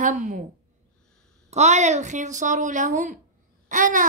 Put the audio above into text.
هموا. قال الخنصر لهم: أنا.